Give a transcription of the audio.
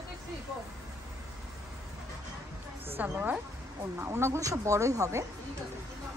সালোয়ার, ওড়না, ওড়নাগুলো সব বড়ই হবে।